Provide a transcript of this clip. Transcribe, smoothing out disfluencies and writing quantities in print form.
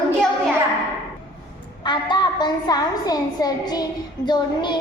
घेऊया. आता आपण साऊंड सेन्सरची जोडणी.